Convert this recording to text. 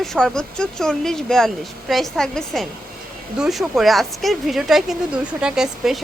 সর্বোচ্চ 40-42, প্রাইস থাকবে সেম 200 করে। আজকের ভিডিওটাই কিন্তু 200 টাকা স্পেশাল।